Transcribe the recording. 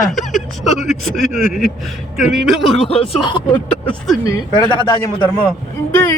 Sabi ko sa'yo eh. Kanina magpasok ko, tapos din eh. Pero nakadaan yung motor mo. Hindi.